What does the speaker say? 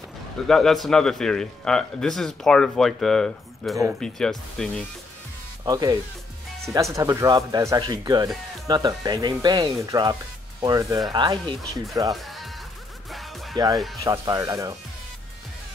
That's another theory. This is part of like the whole BTS thingy. Okay, see, that's the type of drop that's actually good. Not the bang bang bang drop or the I hate you drop. Yeah, shots fired, I know.